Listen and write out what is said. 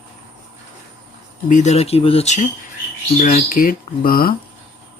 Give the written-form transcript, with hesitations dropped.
B দ্বারা কি বোঝাচ্ছে? ব্র্যাকেট বা।